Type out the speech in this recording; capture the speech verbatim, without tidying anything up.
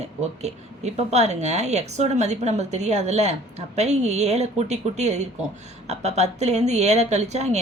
Okay, இப்போ பாருங்கள், எக்ஸோட மதிப்பு நம்மளுக்கு தெரியாதுல்ல. அப்போ இங்கே ஏழை கூட்டி கூட்டி எழுதியிருக்கோம். அப்போ பத்துலேருந்து ஏழை கழிச்சா இங்கே.